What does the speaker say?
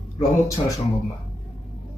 রহমত ছাড়া সম্ভব না।